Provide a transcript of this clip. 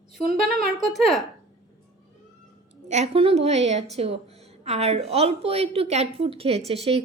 শুনবা না মার কথা? এখনও ভয়ে আছে ও। আর অল্প একটু ক্যাট ফুড খেয়েছে, সেই।